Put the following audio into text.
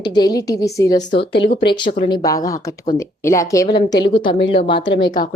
Daily TV serials తో తెలుగు ప్రేక్షకులని బాగా ఆకట్టుకుంది. ఇలా కేవలం తెలుగు, తమిళ్లో మాత్రమే కాకుండా.